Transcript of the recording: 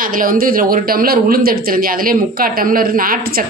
அதில் வந்து இதில் ஒரு டம்ளர் உளுந்து எடுத்திருந்தேன். அதிலே முக்கால் டம்ளர் நாட்டு சக்கரை.